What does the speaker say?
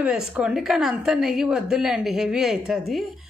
వేసుకోండి, కానీ అంత నెయ్యి వద్దులేండి, హెవీ అవుతుంది.